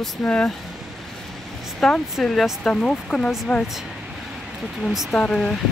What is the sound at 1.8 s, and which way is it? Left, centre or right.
Speech, centre.